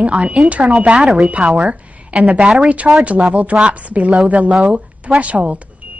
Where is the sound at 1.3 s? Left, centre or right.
Right.